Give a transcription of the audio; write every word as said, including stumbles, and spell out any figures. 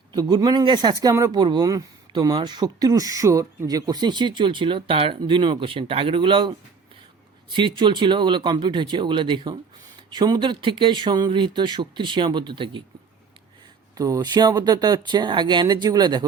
তো good morning guys, আজকে আমরা পড়ব তোমার শক্তির উৎসর যে কোশ্চেন সিরিজ চলছিল তার দুই নম্বর কোশ্চেনটা। আগেরগুলো সিরিজ চলছিল, ওগুলো কমপ্লিট হয়েছে, ওগুলো দেখো। সমুদ্র থেকে সংগৃহীত শক্তির সীমাবদ্ধতা কী? তো সীমাবদ্ধতা হচ্ছে, আগে এনার্জিগুলো দেখো।